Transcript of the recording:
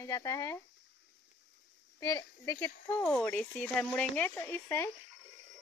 जाता है। फिर देखिए थोड़ी सी इधर मुड़ेंगे तो इस साइड।